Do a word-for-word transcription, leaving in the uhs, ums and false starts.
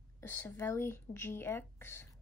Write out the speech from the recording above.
A Savelli G X.